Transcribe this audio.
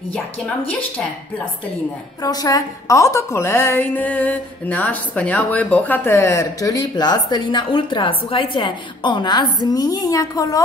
Jakie mam jeszcze plasteliny? Proszę, oto kolejny nasz wspaniały bohater, czyli plastelina Ultra. Słuchajcie, ona zmienia